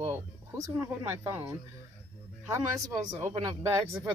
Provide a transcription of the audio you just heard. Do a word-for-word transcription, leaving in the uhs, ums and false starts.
Well, who's gonna hold my phone? How am I supposed to open up bags and put